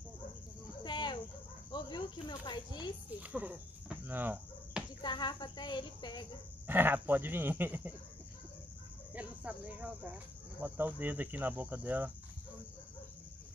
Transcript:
Theo, ouviu o que meu pai disse? Não. De tarrafa até ele pega. Pode vir. Ele não sabe nem jogar. Botar o dedo aqui na boca dela.